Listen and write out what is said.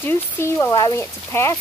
Do see you allowing it to pass.